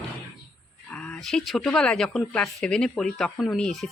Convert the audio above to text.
সেই ছোটোবেলায় যখন ক্লাস 7-এ পড়ি তখন উনি এসেছিলেন।